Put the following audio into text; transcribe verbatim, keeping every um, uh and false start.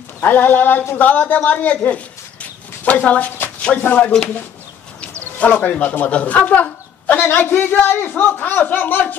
હાલ હાલ હાલ, તું જવા દે મારી અહીંથી. પૈસા લાય, પૈસા લાય ડોશીને. હાલો કરી માં તમારે દસ રૂપિયા. અને નાખી જો આવી. શું ખાવ છો મરચું?